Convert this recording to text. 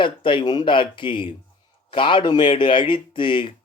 உண்டாக்கி காடு மேடு அழித்து.